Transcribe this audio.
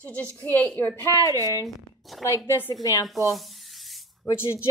to just create your pattern, like this example, which is